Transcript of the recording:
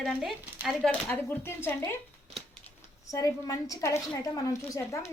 లేదండి, అది గుర్తించండి. సరే, ఇప్పుడు మంచి కలెక్షన్ అయితే మనం చూసేద్దాం.